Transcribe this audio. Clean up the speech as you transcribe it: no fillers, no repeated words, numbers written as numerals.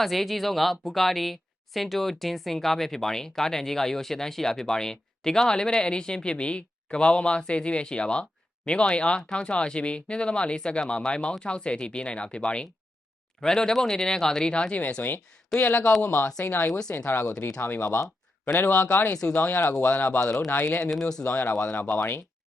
ဈေးကြီးဆုံးက Bugatti Centodieci ကားပဲဖြစ်ပါတယ်။ကားတန်ကြေးကယူရို8သန်းရှိတာဖြစ်ပါတယ်။ဒီကားဟာ limited edition ဖြစ်ပြီးကမ္ဘာပေါ်မှာ10စီးပဲရှိတာပါ။မြင်းကောင်ရေအား1600ရှိပြီး2.4စက္ကန့်မှာမိုင်ပေါင်း60ထိပြေးနိုင်တာဖြစ်ပါတယ်။ရိုနယ်ဒိုဓာတ်ပုံတွေတင်တဲ့အခါသတိထားကြည့်မယ်ဆိုရင်သူ့ရဲ့လက်ကောက်ဝတ်မှာစိန်နာရီဝတ်ဆင်ထားတာကိုသတိထားမိမှာပါ။ရိုနယ်ဒိုဟာကားတွေစုဆောင်းရတာကိုဝါသနာပါသလိုနာရီလည်းအမျိုးမျိုးစုဆောင်းရတာဝါသနာပါပါတယ်။